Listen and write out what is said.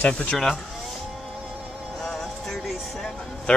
Temperature now? 37.